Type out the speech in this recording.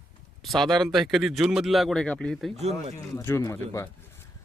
साधारणतः हे कधी जूनमधली लागवड आहे का आपली इथे? जून मध्ये. जूनमध्ये, बर.